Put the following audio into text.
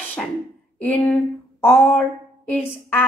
In all its.